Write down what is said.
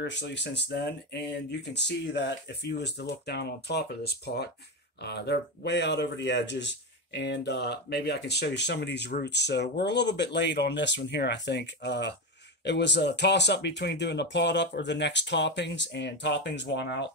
Seriously since then, and you can see that if you was to look down on top of this pot, they're way out over the edges, and maybe I can show you some of these roots. So we're a little bit late on this one here, I think. It was a toss-up between doing the pot up or the next toppings, and toppings won out.